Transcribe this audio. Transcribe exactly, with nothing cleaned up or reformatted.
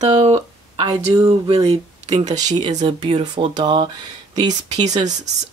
Though I do really think that she is a beautiful doll. These pieces